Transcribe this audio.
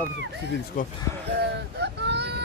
Kako se vidi Skoplje.